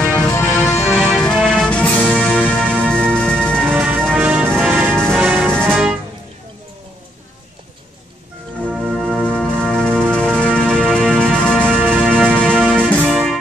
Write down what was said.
(no speech)